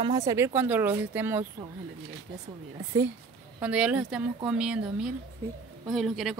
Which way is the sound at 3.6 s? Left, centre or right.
Centre.